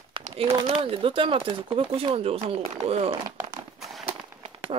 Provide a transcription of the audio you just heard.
이거는 이제 롯데마트에서 990원 주고 산 거고요.